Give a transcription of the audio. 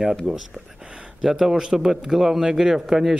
От Господа. Для того, чтобы этот главный грех в конечном